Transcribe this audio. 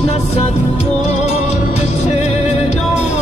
نه صد بار به تعداد.